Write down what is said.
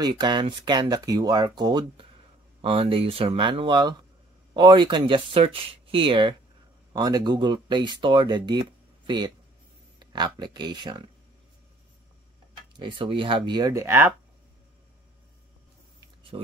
You can scan the QR code on the user manual, or you can just search here on the Google Play Store the DeepFit application. Okay, so we have here the app. So